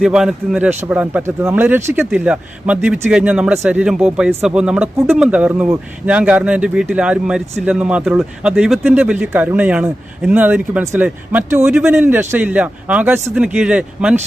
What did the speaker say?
മദ്യപാനത്തിൽ നിന്ന് രക്ഷപ്പെടാൻ പറ്റത്തില്ല, നമ്മളെ രക്ഷിക്കത്തില്ല. മദ്യപിച്ച് കഴിഞ്ഞാൽ നമ്മുടെ ശരീരം പോകും, പൈസ പോകും, നമ്മുടെ കുടുംബം തകർന്നു പോകും. ഞാൻ കാരണം എന്റെ വീട്ടിൽ ആരും മരിച്ചില്ലെന്ന് മാത്രമേ ഉള്ളൂ. ആ ദൈവത്തിന്റെ വലിയ കരുണയാണ്. ഇന്ന് അതെനിക്ക് മനസ്സിലായി. മറ്റൊരുവനും രക്ഷയില്ല ആകാശത്തിന് കീഴെ. മനുഷ്യ.